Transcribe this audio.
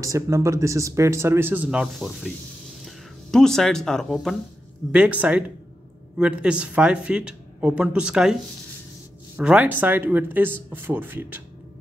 WhatsApp number. This is paid services, not for free. Two sides are open. Back side width is 5 feet, open to sky. Right side width is 4 feet.